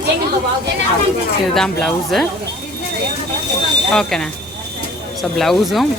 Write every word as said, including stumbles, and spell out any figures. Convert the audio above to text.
இதுதான் ப்ளவுஸு. ஓகேண்ணே. ஸோ ப்ளவுஸும்.